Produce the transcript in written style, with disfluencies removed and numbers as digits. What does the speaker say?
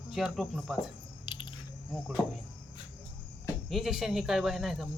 चार टोपणं पाच मोकळं होईल. इंजेक्शन हे काय बाहेर नाही जमणार.